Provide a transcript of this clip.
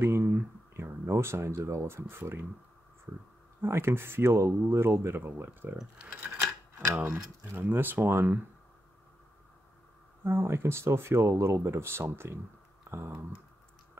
Or no signs of elephant footing. I can feel a little bit of a lip there. And on this one, well, I can still feel a little bit of something.